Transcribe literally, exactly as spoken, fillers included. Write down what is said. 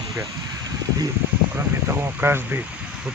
И кроме того, каждый.